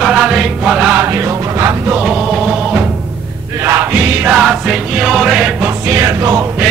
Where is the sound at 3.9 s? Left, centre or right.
Right.